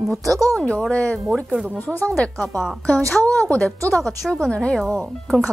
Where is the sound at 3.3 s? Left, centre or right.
Left.